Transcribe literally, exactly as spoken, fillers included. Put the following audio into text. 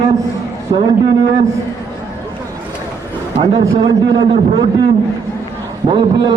Seventeen years, under seventeen, under fourteen మగపిల్లల.